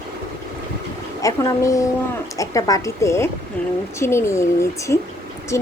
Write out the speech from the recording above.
এখন আমি একটা বাটিতে চিনি নিয়ে নিয়েছি।